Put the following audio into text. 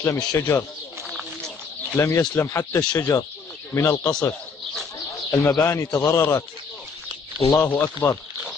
يسلم الشجر، لم يسلم حتى الشجر من القصف. المباني تضررت. الله أكبر.